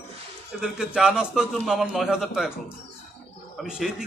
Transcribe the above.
এদেরকে চা নাস্তার জন্য আমার 9,000 টাকা খরচ। আমি সেই দিক।